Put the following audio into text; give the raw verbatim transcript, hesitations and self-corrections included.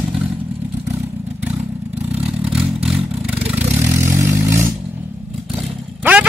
No le